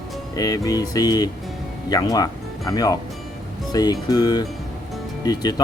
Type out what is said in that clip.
A B C อย่างว่ะอ่านไม่ออก 4 คือดิจิตอล